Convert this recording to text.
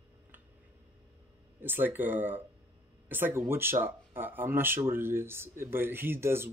It's like a wood shop. I'm not sure what it is, but he does.